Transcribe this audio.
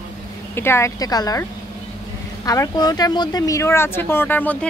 এটা আরেকটা কালার। আবার কোনোটার মধ্যে মিরর আছে, কোনোটার মধ্যে।